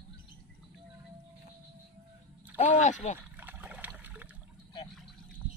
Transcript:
Awas, Bang.